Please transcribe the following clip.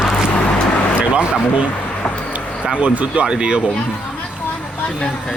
จากร้องต่ำหุง จางอ้นสุดยอดดีครับผม ที่หนึ่งไข่